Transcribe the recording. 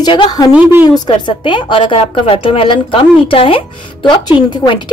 जगह हनी भी यूज कर सकते हैं, और अगर आपका वाटरमेलन कम मीठा है तो आप चीनी की क्वांटिटी